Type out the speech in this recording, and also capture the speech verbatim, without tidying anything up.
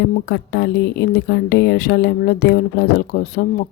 కట్టాలి, ఎందుకంటే యెరూషలేములో దేవుని ప్రజల కోసం.